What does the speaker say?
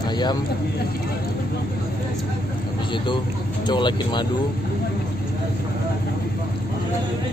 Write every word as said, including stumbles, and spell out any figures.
Ayam. Habis itu colekin madu.